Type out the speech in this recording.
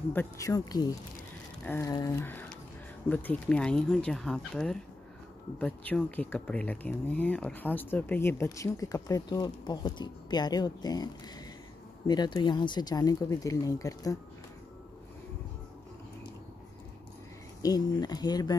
बच्चों की बुटीक में आई हूँ जहाँ पर बच्चों के कपड़े लगे हुए हैं और ख़ास तौर पे ये बच्चियों के कपड़े तो बहुत ही प्यारे होते हैं। मेरा तो यहाँ से जाने को भी दिल नहीं करता। इन हेयर बैंड।